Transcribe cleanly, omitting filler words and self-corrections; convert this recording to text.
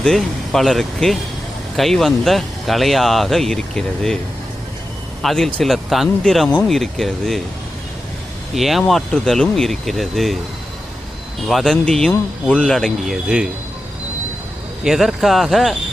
பலருக்கு கைவந்த கலையாக இருக்கிறது. அதில் சில தந்திரமும் இருக்கிறது, ஏமாற்றுதலும் இருக்கிறது, வதந்தியும் உள்ளடங்கியது. எதற்காக?